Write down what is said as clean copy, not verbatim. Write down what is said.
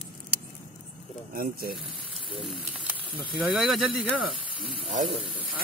అంతే. ఇగో ఇగో ఇగో జల్దీ ఇగో. ఆగు.